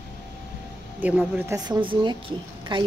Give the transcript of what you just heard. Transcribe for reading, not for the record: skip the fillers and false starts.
Deu uma brotaçãozinha aqui. Caiu.